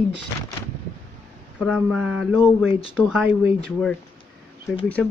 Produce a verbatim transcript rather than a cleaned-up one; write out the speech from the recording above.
From uh, low wage to high wage work. So, ibig sabihin,